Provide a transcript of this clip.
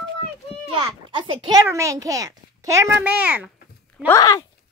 Yeah, I said cameraman can't. Cameraman. No. Why?